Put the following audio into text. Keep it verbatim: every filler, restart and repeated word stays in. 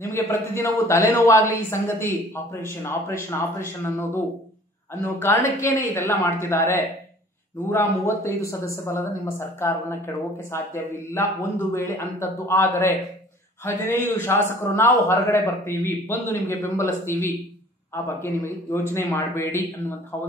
ನಿಮಗೆ ಪ್ರತಿದಿನವೂ ತಲೆನೋವಾಗಲಿ ಈ ಸಂಗತಿ, operation operation operation ಅನ್ನೋದು ಅನ್ನೋ ಕಾರಣಕ್ಕೇನೆ ಇದೆಲ್ಲ ಮಾಡ್ತಿದ್ದಾರೆ. ನೂರ ಮೂವತ್ತೈದು ಸದಸ್ಯ ಬಲದ ನಿಮ್ಮ ಸರ್ಕಾರವನ್ನ ಕೆಡವೋಕೆ ಸಾಧ್ಯವಿಲ್ಲ. ಒಂದು ವೇಳೆ ಅಂಥದ್ದು ಆದರೆ ಹದಿನೈದು ಶಾಸಕರು ನಾವು ಹೊರಗಡೆ ಬರ್ತೀವಿ, ಬಂದು ನಿಮಗೆ ಬೆಂಬಲಿಸ್ತೀವಿ, ಆ ಬಗ್ಗೆ ನಿಮಗೆ ಯೋಚನೆ ಮಾಡಬೇಡಿ ಅನ್ನುವಂತಹ.